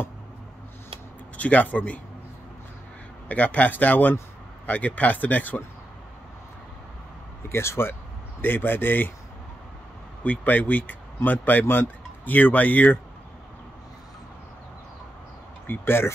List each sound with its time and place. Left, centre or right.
1.3 s speech: left
3.3 s speech: left
7.4 s speech: left
8.4 s speech: left
10.2 s speech: left
15.6 s speech: left